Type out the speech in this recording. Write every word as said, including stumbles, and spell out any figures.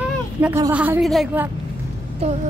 નકર આવી જાય એકવાર તો.